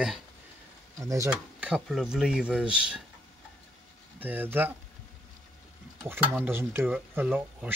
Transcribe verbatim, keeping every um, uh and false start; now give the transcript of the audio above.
And there's a couple of levers there. That bottom one doesn't do it a lot. I